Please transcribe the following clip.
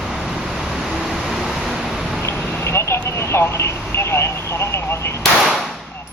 รถจาก112คดีแก้ไข061 4